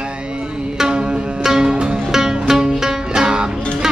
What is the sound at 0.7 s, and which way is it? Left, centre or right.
Music, right.